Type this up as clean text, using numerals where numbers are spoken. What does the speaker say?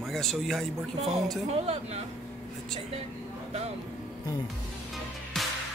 I gotta show you how you work your phone too? Hold up now. Take that thumb.